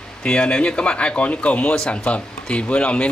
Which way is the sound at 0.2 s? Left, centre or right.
Left.